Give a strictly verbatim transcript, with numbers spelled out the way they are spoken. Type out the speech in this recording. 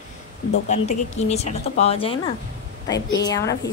দোকান থেকে কিনে ছাড়া তো পাওয়া যায় না, তাই পেয়ে আমরা।